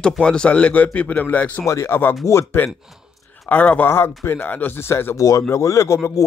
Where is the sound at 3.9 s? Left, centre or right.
Left.